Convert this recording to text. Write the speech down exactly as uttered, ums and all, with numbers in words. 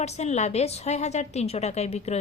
Percent লাভে ছয় হাজার তিনশো টাকায় বিক্রয়।